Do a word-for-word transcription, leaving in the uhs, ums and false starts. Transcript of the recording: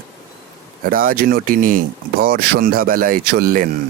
রাজনটিনী ভর সন্ধ্যাবেলায় চললেন।